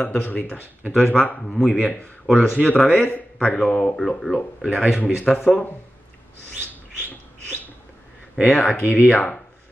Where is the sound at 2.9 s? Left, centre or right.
Left.